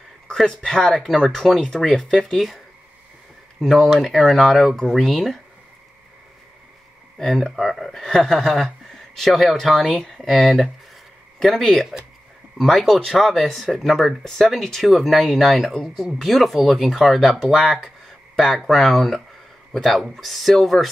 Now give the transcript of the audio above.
Chris Paddack, number 23 of 50. Nolan Arenado, green. And Shohei Ohtani. And gonna be Michael Chavis, number 72 of 99. Beautiful looking card. That black background with that silver